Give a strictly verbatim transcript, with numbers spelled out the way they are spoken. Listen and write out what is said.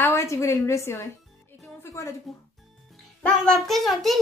Ah ouais, tu voulais le bleu, c'est vrai. Et on fait quoi là du coup? Bah, on va présenter.